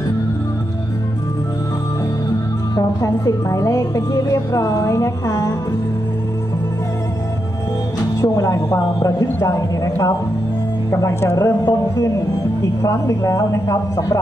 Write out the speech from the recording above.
พร้อมทั้ง10หมายเลขเป็นที่เรียบร้อยนะคะ ช่วงเวลาแห่งความระทึกใจเนี่ยนะครับ กำลังจะเริ่มต้นขึ้นอีกครั้งหนึ่งแล้วนะครับสำหรับ